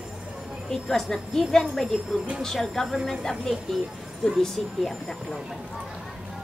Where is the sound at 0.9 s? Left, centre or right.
Centre.